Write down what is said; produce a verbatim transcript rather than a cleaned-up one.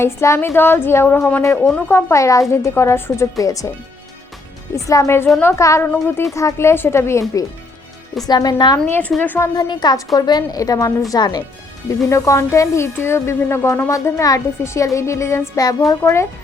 ইসলামী দল জিয়াউর রহমানের অনুকম্পায় রাজনীতি করার সুযোগ পেয়েছে। ইসলামের জন্য কার অনুভূতি থাকলে সেটা বিএনপির। ইসলামের নাম নিয়ে সুযোগ সন্ধানী কাজ করবেন, এটা মানুষ জানে। বিভিন্ন কন্টেন্ট, ইউটিউব, বিভিন্ন গণমাধ্যমে আর্টিফিশিয়াল ইন্টেলিজেন্স ব্যবহার করে।